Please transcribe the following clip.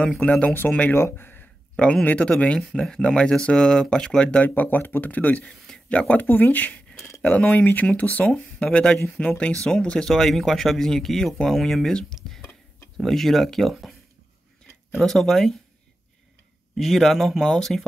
Né, dá um som melhor para a luneta também, né? Dá mais essa particularidade para 4x32. Já 4x20, ela não emite muito som, na verdade não tem som, você só vai vir com a chavezinha aqui ou com a unha mesmo. Você vai girar aqui, ó. Ela só vai girar normal, sem